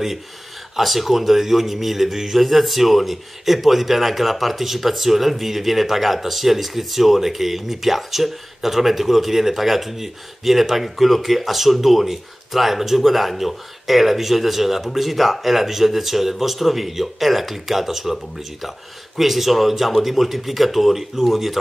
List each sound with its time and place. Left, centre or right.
0.7 s speech: centre
19.1 s speech: centre